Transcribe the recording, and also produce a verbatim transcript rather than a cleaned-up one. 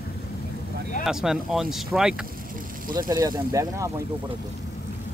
Batsman on strike. उधर चले जाते हैं, बैग ना आप वहीं के ऊपर रख दो।